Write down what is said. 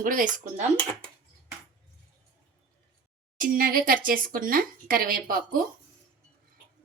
కూడా వేసుకుందాం. చిన్నగా కట్ చేసుకున్న కరివేపాకు.